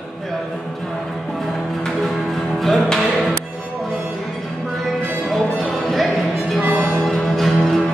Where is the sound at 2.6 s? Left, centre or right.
Centre.